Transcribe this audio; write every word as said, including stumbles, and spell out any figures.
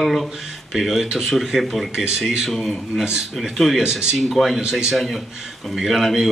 Pero esto surge porque se hizo una, un estudio hace cinco años, seis años, con mi gran amigo.